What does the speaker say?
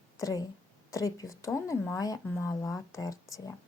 3. Три півтони має мала терція.